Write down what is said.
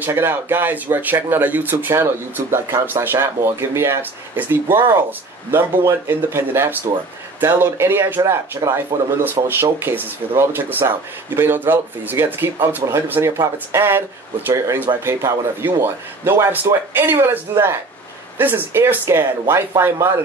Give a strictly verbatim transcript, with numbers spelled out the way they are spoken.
Check it out. Guys, you are checking out our YouTube channel, youtube dot com slash appmall. Give Me Apps is the world's number one independent app store. Download any Android app. Check out iPhone and Windows Phone showcases. If you're a developer, check this out. You pay no development fees. You get to keep up to one hundred percent of your profits and withdraw your earnings by PayPal whenever you want. No app store anywhere. Let's do that. This is AirScan Wi-Fi Monitor.